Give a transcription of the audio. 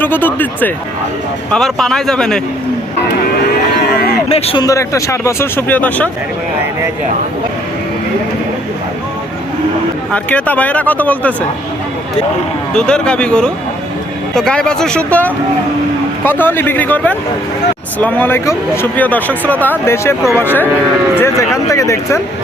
টুকু দুধ দিচ্ছে, আবার পানায় যাবে না। অনেক সুন্দর একটা 60 বছর সুপ্রিয় দর্শক। আর ক্রেতা ভাইয়েরা কত বলতেছে? দুধের গাভী গরু। তো গাই বাছুর শুদ্ধ কত হলে বিক্রি করবেন? আসসালামু আলাইকুম সুপ্রিয় দর্শক শ্রোতা, দেশে প্রবাসে যে যেখান থেকে দেখছেন।